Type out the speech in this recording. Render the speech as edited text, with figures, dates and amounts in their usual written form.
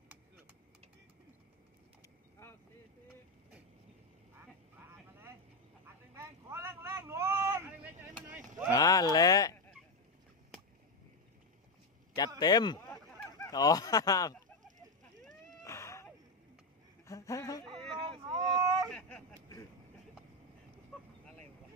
เอา 40 มาเลย อัดแรงๆ ขอแรงๆ หน่อย นั่นแหละ จัดเต็ม อ๋อ อะไรวะ